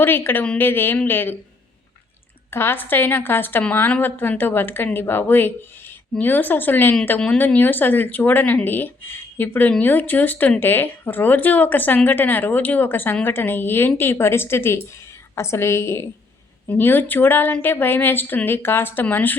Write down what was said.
ఇక్కడ ఉండేది ఏం లేదు. కాస్తైనా కాస్త మానవత్వంతో బతకండి బాబోయ్. న్యూస్ అసలు నేను ఇంతకుముందు న్యూస్ అసలు చూడనండి. ఇప్పుడు న్యూస్ చూస్తుంటే రోజు ఒక సంఘటన, రోజు ఒక సంఘటన, ఏంటి ఈ పరిస్థితి అసలు? న్యూస్ చూడాలంటే భయమేస్తుంది. కాస్త మనుషులు.